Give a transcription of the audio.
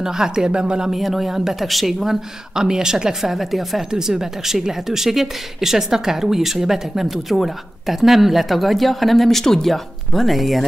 A háttérben valamilyen olyan betegség van, ami esetleg felveti a fertőző betegség lehetőségét, és ezt akár úgy is, hogy a beteg nem tud róla. Tehát nem letagadja, hanem nem is tudja. Van-e ilyen